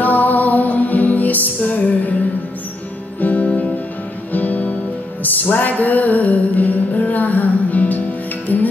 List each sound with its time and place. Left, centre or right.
0.0 s music: left
3.2 s music: left